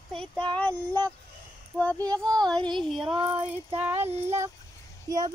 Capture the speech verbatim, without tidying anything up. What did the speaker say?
تعلق وبغار حراء تعلق.